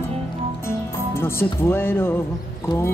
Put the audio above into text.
No se puedo.